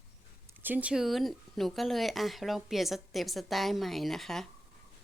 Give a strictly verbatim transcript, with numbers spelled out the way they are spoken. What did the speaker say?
ชื้นๆ หนูก็เลยอ่ะลองเปลี่ยนสเต็ปสไตล์ใหม่นะคะ